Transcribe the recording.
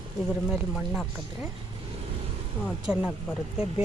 ಇದ್ರ ಮೇಲೆ ಮಣ್ಣು ಹಾಕಿದ್ರೆ ಚೆನ್ನಾಗಿ ಬರುತ್ತೆ.